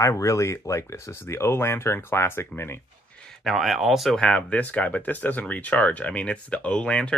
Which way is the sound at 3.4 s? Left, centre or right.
Centre.